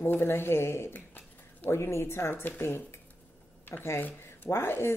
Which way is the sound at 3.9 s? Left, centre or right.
Left.